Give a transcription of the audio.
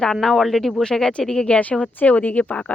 রান্না অলরেডি বসে গেছে, এদিকে গ্যাসে হচ্ছে, ওদিকে পাকা।